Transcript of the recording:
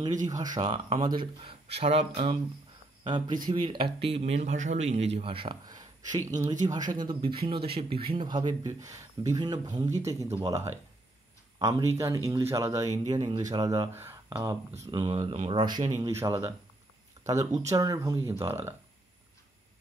ইংরেজি ভাষা আমাদের সারা পৃথিবীর একটি মেন ভাষা হলো ইংরেজি ভাষা। সেই ইংরেজি ভাষা কিন্তু বিভিন্ন দেশে বিভিন্নভাবে বিভিন্ন ভঙ্গিতে কিন্তু বলা হয়। আমেরিকান ইংলিশ আলাদা, ইন্ডিয়ান ইংলিশ আলাদা, রাশিয়ান ইংলিশ আলাদা, তাদের উচ্চারণের ভঙ্গি কিন্তু আলাদা।